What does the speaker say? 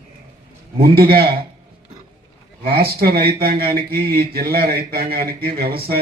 ముందుగా రాష్ట్ర రైతాంగానికి, ఈ జిల్లా రైతాంగానికి వ్యవసాయ